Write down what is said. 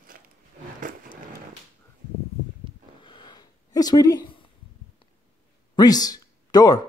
Hey, sweetie. Reese, door.